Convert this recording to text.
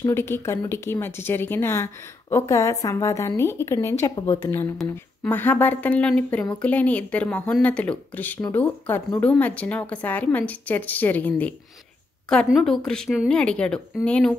కృష్ణుడికి కర్ణుడికి మధ్య జరిగిన ఒక సంవాదాన్ని ఇక్కడ నేను చెప్పబోతున్నాను. మహాభారతంలోని ప్రముఖులైన ఇద్దరు మహోన్నతులు కృష్ణుడు, కర్ణుడు మధ్యన ఒకసారి మంచి చర్చ జరిగింది. కర్ణుడు కృష్ణుడిని అడిగాడు, నేను